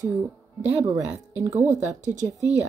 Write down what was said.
To Daberath, and goeth up to Japhia.